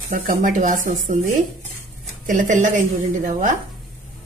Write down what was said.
బాగా కమ్మటి వాసన వస్తుంది. తెల్ల తెల్లగా అయింది చూడండి రవ్వ.